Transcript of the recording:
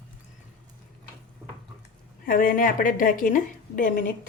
હવે એને આપણે ઢાંકીને 2 મિનિટ.